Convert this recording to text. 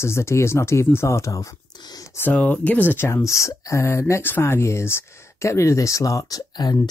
That he has not even thought of. So give us a chance, next 5 years, get rid of this lot and